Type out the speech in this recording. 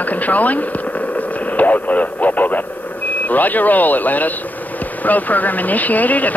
Controlling. Tower clear. Roll program. Roger roll, Atlantis. Roll program initiated.